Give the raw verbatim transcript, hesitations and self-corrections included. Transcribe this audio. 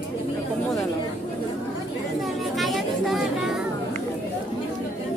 Acomódalo. Se me cayó mi gorra.